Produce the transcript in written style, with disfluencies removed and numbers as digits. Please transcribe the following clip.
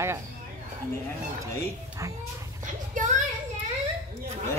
Ăn đi ăn kỹ. Chơi.